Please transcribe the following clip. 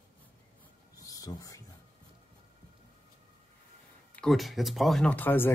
Sofia. Gut, jetzt brauche ich noch 3